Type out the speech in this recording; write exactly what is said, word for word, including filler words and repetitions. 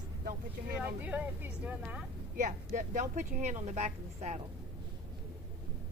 Don't put your hand on Do I do it if he's doing that? Yeah, d- don't put your hand on the back of the saddle.